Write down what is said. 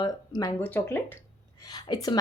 Mango chocolate. It's a